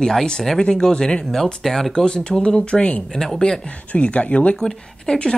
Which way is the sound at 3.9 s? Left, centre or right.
Left.